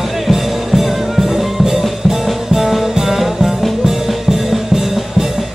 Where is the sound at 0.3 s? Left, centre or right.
Centre.